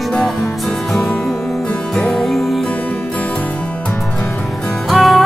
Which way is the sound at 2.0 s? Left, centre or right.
Centre.